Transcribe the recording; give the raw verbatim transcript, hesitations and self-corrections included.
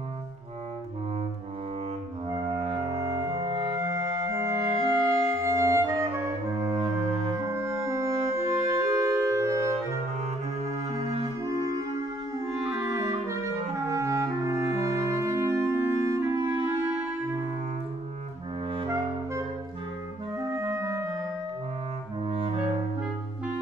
(no speech)